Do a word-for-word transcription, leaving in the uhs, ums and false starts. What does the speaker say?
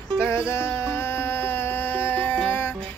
Tada!